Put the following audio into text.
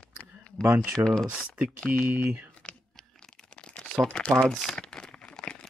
Bunch of sticky soft pads.